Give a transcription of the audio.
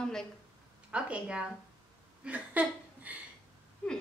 I'm like, okay, girl.